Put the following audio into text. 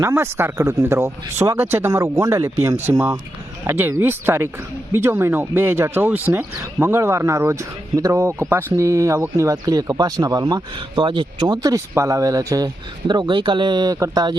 નમસ્કાર ખેડૂત મિત્રો, સ્વાગત છે તમારું ગોંડલ એપીએમસીમાં. આજે 20 તારીખ, બીજો મહિનો 2024ને મંગળવારના રોજ મિત્રો, કપાસની આવકની વાત કરીએ કપાસના પાલમાં તો આજે 34 પાલ આવેલા છે. મિત્રો, ગઈકાલે કરતાં આજે.